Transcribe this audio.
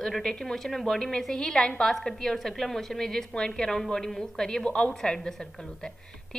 Rotatory motion में body में से ही लाइन पास करती है और सर्कुलर मोशन में जिस पॉइंट के around body move करी है वो outside the circle होता है। ठीक।